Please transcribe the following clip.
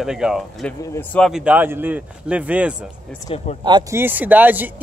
É legal. Suavidade, leveza, isso que é importante. Aqui, cidade.